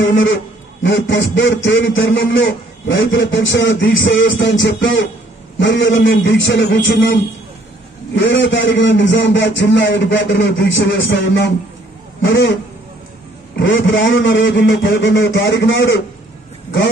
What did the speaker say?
ఉన్నారు. నువ్వు పసుపు బోర్డు తేని తరుణంలో రైతుల పక్షాన దీక్ష చేస్తా అని చెప్పావు. మరి ఇలా మేము దీక్షలో కూర్చున్నాం. 7వ తారీఖున నిజామాబాద్ జిల్లా హెడ్ క్వార్టర్లో దీక్ష చేస్తా ఉన్నాం. మరి రేపు రానున్న రోజుల్లో 11వ తారీఖు నాడు.